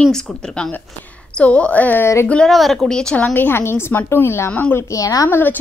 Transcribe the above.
கொடுத்துருக்காங்க. ஸோ ரெகுலராக வரக்கூடிய சலங்கை ஹேங்கிங்ஸ் மட்டும் இல்லாமல் உங்களுக்கு எனாமல் வச்ச.